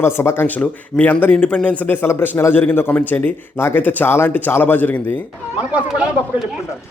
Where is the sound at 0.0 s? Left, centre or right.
Left.